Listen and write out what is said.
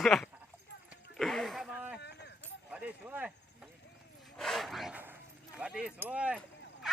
ครับหน่อย สวัสดีสวย สวัสดีสวย